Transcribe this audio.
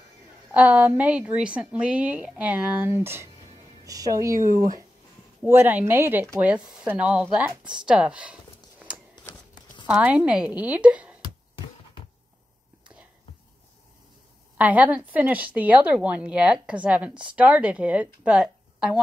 made recently and show you what I made it with and all that stuff. I haven't finished the other one yet because I haven't started it, but I